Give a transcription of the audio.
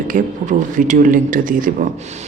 পুরো ভিডিওর লিঙ্কটা দিয়ে দেব।